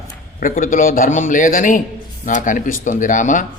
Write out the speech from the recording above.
ప్రకృతిలో ధర్మం లేదని నాకు అనిపిస్తుంది రామ.